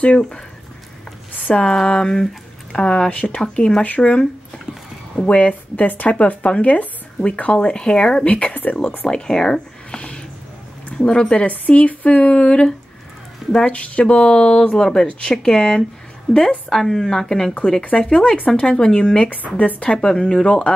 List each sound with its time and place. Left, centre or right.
0.0 s speech: centre
1.5 s a woman's voice: centre
3.3 s a woman's voice: centre
3.8 s speech: left
8.3 s speech: left
9.0 s speech: centre
9.9 s a sound: left
10.9 s speech: centre
11.4 s a woman's voice: left; by 17.5 s centre
17.9 s a woman's voice: centre